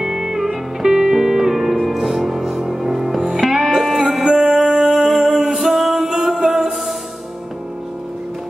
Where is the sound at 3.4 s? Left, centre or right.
Centre.